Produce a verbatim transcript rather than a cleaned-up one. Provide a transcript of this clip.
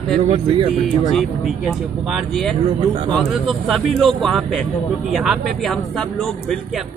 Chief D के शिवकुमार जी है, youth Congress, तो सभी लोग वहाँ पे, क्योंकि यहाँ पे भी हम सब लोग मिलके।